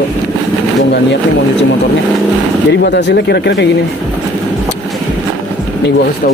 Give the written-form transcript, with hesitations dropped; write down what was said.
Gue nggak niat nih mau nyuci motornya. Jadi buat hasilnya kira-kira kayak gini. Nih gue kasih tahu.